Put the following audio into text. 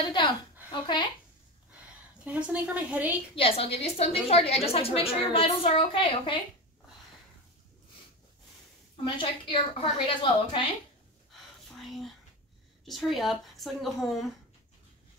It down, okay? Can I have something for my headache? Yes, I'll give you something shortly. I just have to make sure your vitals are okay, okay? I'm gonna check your heart rate as well, okay? Fine. Just hurry up so I can go home.